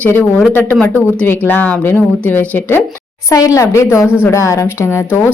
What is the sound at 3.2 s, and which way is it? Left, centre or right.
A woman's voice, left.